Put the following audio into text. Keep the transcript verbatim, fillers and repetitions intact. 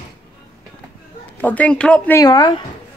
Dat ding klopt niet hoor.